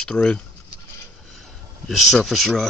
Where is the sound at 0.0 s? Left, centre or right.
Centre.